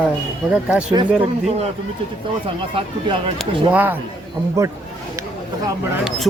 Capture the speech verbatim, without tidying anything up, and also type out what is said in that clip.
बघा काय सुंदर अगदी. करून बघा, तुम्ही त्याची चव सांगा. सात फुटी आगाची कशी? वा, आंबट. कसा आंबट आहे.